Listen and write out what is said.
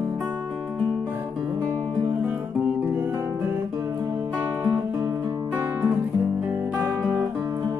La nuova vita verrà, perché la mia.